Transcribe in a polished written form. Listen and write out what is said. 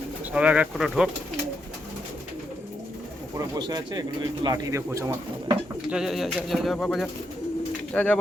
সব এক এক করে ঢোক। উপরে বসে আছে, এগুলো একটু লাঠি দিয়ে খোঁচা মারতে হবে। যা যা যা যা যা যা বাবা, যা যা যা।